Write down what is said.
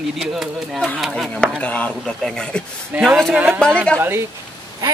Di dieu neangan. Aing mah karudet aing. Nyawa cenah rek balik ah. Balik.